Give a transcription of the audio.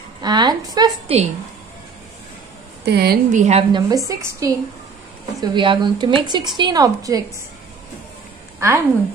and 15. Then we have number 16. So we are going to make 16 objects. I'm going